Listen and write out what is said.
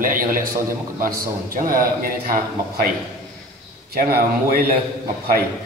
លាក់យើងលាក់0ទៀតមកគឺបាន0អញ្ចឹងមានន័យថា20អញ្ចឹង1លើ20។